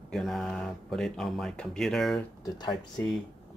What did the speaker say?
Gonna put it on my computer, the Type C.